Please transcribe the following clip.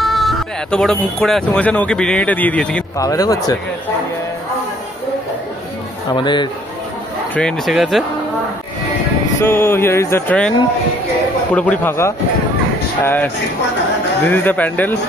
এত বড় মুখ করে আছে, মনে হচ্ছে ওকে বিরিয়ানিটা দিয়ে দিয়েছে, কিন্তু পা ব্যথা করছে। আমাদের ট্রেন এসে গেছে। So here is the train, পুরোপুরি ফাঁকা। And this is the pandal.